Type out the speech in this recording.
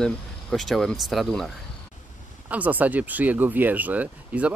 Kościołem w Stradunach. A w zasadzie przy jego wieży. I zobacz.